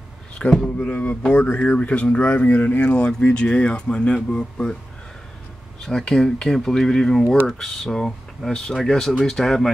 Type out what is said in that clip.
It's got a little bit of a border here because I'm driving it an analog VGA off my netbook, but so I can't believe it even works. So I guess at least I have my